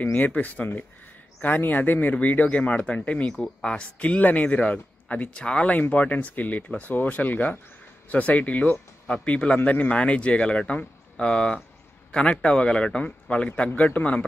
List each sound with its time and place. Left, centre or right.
0.0 s speech: left
3.3 s a man's voice: centre
3.7 s a man's voice: left